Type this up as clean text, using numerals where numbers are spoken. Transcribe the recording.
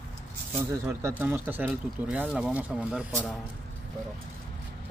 Entonces ahorita tenemos que hacer el tutorial, la vamos a mandar para, pero.